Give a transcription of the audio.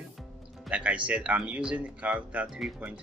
Like I said, I'm using Character 3.5.